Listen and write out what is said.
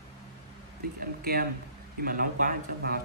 Thích ăn kem nhưng mà nóng quá em sẽ vào.